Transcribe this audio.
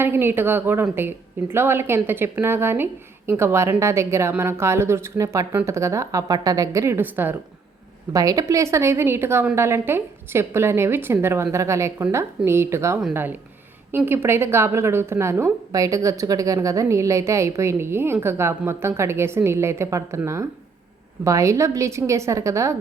నీట్గా కూడా ఉంటాయి. ఇంట్లో వాళ్ళకి ఎంత చెప్పినా కానీ ఇంకా వరండా దగ్గర మనం కాళ్ళు తుడుచుకునే పట్టు ఉంటుంది కదా, ఆ పట్ట దగ్గర ఇడుస్తారు. బయట ప్లేస్ అనేది నీట్గా ఉండాలంటే చెప్పులు అనేవి చిందరవందరగా లేకుండా నీట్గా ఉండాలి. ఇంక ఇప్పుడైతే గాబులు కడుగుతున్నాను. బయట గచ్చు కడిగాను కదా, నీళ్ళు అయితే అయిపోయినాయి. ఇంకా గాబు మొత్తం కడిగేసి నీళ్ళు అయితే పడుతున్నా. బాయిల్లో బ్లీచింగ్ వేశారు కదా,